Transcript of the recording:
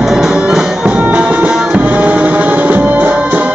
(no speech)